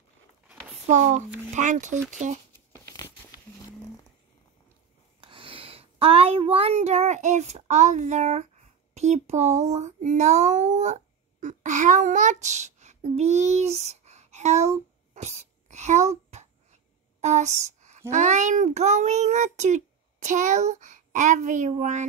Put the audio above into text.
For pancake. I wonder if other people know how much bees help us. I'm going to tell everyone.